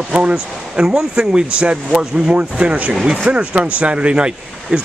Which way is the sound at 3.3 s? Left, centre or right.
Right.